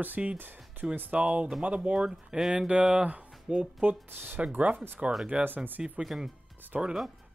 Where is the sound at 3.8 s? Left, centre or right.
Right.